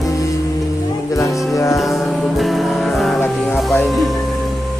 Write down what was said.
Menjelang siang dulurnya lagi ngapain?